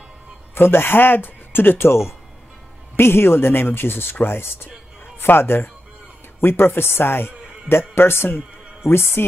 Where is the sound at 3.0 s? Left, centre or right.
Left.